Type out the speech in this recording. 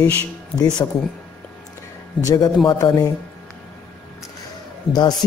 दे सकूं। जगत माता ने दासी।